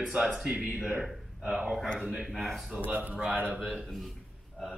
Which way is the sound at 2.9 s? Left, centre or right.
Right.